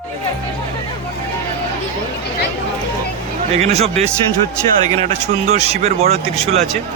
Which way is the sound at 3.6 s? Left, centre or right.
Right.